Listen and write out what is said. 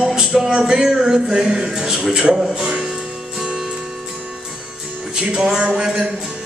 Lone Star beer and things we trust. We keep our women.